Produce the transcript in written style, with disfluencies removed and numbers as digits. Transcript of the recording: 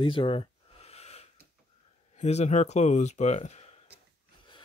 These are his and her clothes, but.